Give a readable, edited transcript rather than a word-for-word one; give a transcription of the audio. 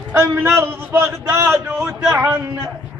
من أرض بغداد وتعنى.